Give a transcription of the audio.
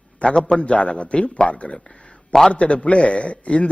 தகப்பன் ஜாதகத்தையும் பார்க்கிறேன். பார்த்தெடுப்பில் இந்த